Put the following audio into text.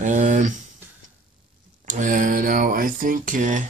Now I think.